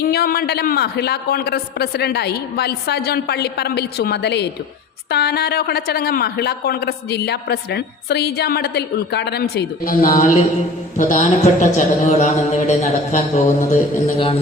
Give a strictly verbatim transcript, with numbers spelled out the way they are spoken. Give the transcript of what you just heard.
പെരിങ്ങോം മണ്ഡലം മഹിളാ കോൺഗ്രസ് പ്രസിഡന്റായി വത്സ ജോൺ പള്ളിപ്പറമ്പിൽ ചുമതലയേറ്റു. സ്ഥാനാരോഹണ ചടങ്ങ് മഹിളാ കോൺഗ്രസ് ജില്ലാ പ്രസിഡന്റ് ശ്രീജ മഠത്തിൽ ഉദ്ഘാടനം ചെയ്തു. നാല് പ്രധാനപ്പെട്ട ചടങ്ങുകളാണ് ഇന്നിവിടെ നടക്കാൻ പോകുന്നത് എന്ന് കാണുന്നു.